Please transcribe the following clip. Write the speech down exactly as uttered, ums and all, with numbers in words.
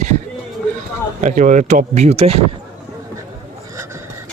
একেবারে টপ ভিউতে।